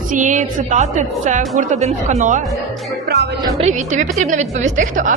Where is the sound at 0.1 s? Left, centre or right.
Right.